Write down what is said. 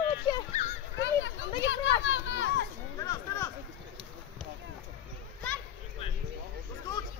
Będzie prowadził. Teraz, teraz!